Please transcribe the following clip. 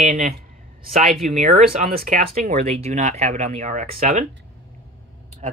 In side view mirrors on this casting where they do not have it on the RX-7.